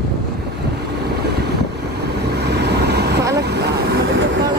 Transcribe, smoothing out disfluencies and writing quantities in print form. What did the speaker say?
Palakkad.